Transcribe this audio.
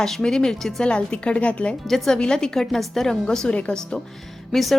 काश्मीरी मिरचीचं लाल तिखट घातलंय, जे चवीला तिखट नसतं, रंग सुरेख असतो. मिसळ.